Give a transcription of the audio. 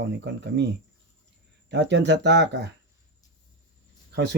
นี่ก่อนก็มี ดาวจนสตาร์กะ เข้า